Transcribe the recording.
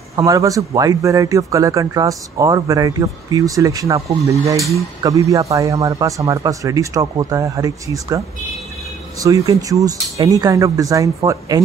हमारे पास एक wide variety of colour contrast और variety of PU selection आपको मिल जाएगी। कभी भी आप आए हमारे पास, हमारे पास रेडी स्टॉक होता है हर एक चीज़ का। So you can choose any kind of design for any।